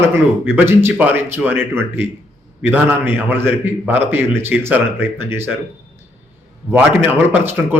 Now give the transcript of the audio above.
పాలకులు విభజించి పాలించు అనేటువంటి విధానాన్ని అమలు జరిపి భారతీయుల్ని చీల్చాలని ప్రయత్నం చేశారు. వాటిని అమలుపరచడం.